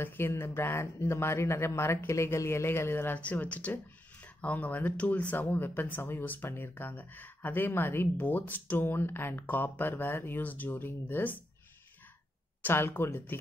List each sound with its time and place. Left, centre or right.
0.0 s speech: left
12.6 s speech: left